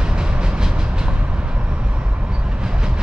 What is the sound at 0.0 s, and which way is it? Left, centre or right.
Train, right.